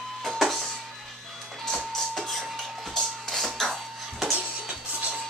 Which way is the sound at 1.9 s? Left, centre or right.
Centre.